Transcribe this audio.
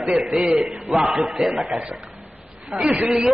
थे, वाकिफ थे, न कह सकता। इसलिए।